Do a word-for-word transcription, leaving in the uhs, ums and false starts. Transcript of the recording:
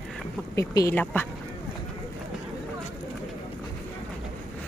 Magpipila pa.